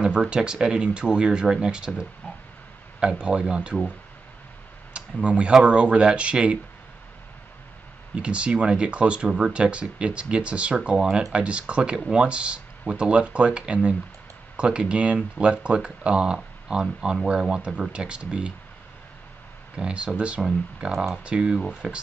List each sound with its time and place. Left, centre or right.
0.0 s speech: centre
4.9 s speech: right
8.2 s speech: right
19.8 s speech: right
20.9 s speech: centre
21.2 s speech: centre